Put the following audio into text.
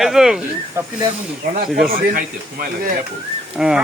সব ক্লিয়ার বন্ধু। ঠিক আছে। খাইতে সময় লাগে ব্যাপক। হ্যাঁ।